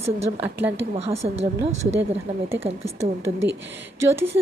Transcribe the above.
Atlantic మహాసముద్రంలో సూర్యగ్రహణం అయితే కనిపిస్తూ ఉంటుంది. జ్యోతిష.